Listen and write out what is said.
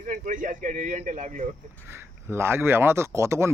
করেছি আজকে রেডিয়েন্টে লাগলো। লাগবে, আমরা তো কতক্ষণ।